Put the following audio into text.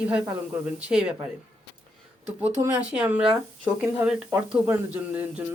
কীভাবে পালন করবেন সেই ব্যাপারে। তো প্রথমে আসি আমরা শৌখিনভাবে অর্থ উপার্জনের জন্য।